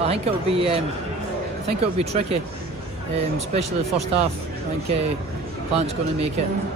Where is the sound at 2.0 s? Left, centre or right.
Centre.